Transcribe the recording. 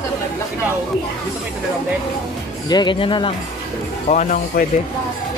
Ikaw, gusto mo ito na lang, Hindi, ganyan na lang. Kung anong pwede.